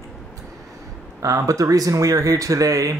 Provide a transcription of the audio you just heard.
But the reason we are here today